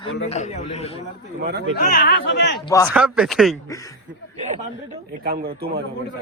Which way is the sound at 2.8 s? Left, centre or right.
Centre.